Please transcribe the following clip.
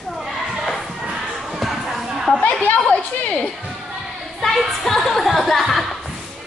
宝贝，不要回去，塞车了啦。